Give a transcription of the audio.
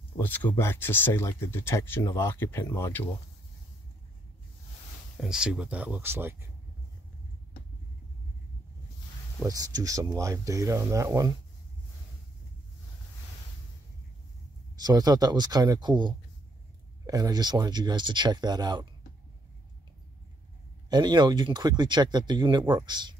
Let's go back to, say, like the detection of occupant module and see what that looks like. Let's do some live data on that one. So I thought that was kind of cool, and I just wanted you guys to check that out. And you can quickly check that the unit works.